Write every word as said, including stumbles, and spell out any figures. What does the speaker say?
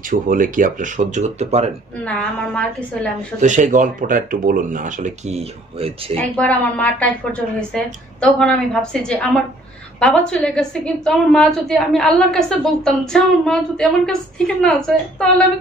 কিছু হলে কি আপনি সহ্য করতে পারেন? না, আমার মার কিছু হলে আমি তো সেই গল্পটা একটু বলুন না, আসলে কি হয়েছে? একবার আমার মা টাইফয়েড জ্বর হয়েছে, তখন আমি ভাবছি যে আমার বাবা চলে গেছে, কিন্তু আমার মা যদি, আমি আল্লাহর কাছে বলতাম যে আমার মা যদি আমার কাছ থেকে না যায় তাহলে আমি।